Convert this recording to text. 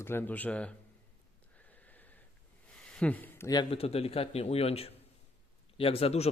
Względu, że jakby to delikatnie ująć, jak za dużo.